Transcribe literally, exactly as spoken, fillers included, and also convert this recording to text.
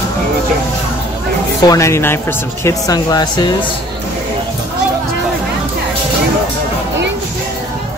four ninety-nine for some kids sunglasses.